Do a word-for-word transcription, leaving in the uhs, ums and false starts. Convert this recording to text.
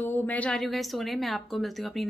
तो मैं जा रही हूँ गाइस सोने, मैं आपको मिलती हूँ अपनी।